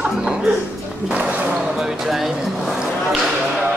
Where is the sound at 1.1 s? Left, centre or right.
Right.